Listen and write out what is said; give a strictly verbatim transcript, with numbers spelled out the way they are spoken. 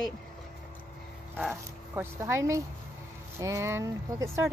Uh, of course, behind me, and we'll get started.